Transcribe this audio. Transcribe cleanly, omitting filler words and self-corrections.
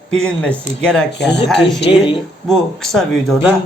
Bilinmesi gereken Suzuki her şeyi Carry bu kısa videoda.